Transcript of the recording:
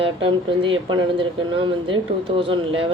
Attempt வந்து எப்போ நடந்திருக்குன்னா வந்து 2011.